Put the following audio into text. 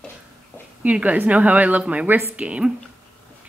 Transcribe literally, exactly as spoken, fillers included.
You guys know how I love my wrist game.